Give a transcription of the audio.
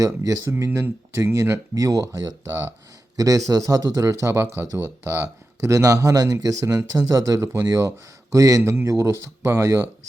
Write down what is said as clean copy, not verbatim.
예수 믿는 증인을 미워하였다. 그래서 사도들을 잡아 가두었다. 그러나 하나님께서는 천사들을 보내어 그의 능력으로 석방하여.